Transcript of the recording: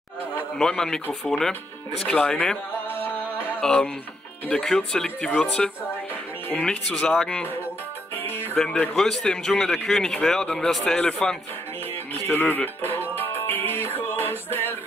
Neumann-Mikrofone, das Kleine. In der Kürze liegt die Würze. Um nicht zu sagen, wenn der Größte im Dschungel der König wäre, dann wäre es der Elefant, nicht der Löwe.